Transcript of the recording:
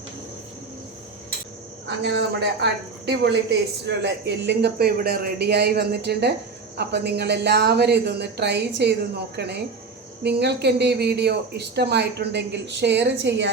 അങ്ങനെ നമ്മുടെ അടിപൊളി ടേസ്റ്റിലുള്ള എല്ലും കപ്പ ഇവിടെ റെഡിയായി വന്നിട്ടുണ്ട്. അപ്പം നിങ്ങളെല്ലാവരും ഇതൊന്ന് ട്രൈ ചെയ്ത് നോക്കണേ. നിങ്ങൾക്കെന്റെ ഈ വീഡിയോ ഇഷ്ടമായിട്ടുണ്ടെങ്കിൽ ഷെയർ ചെയ്യാൻ.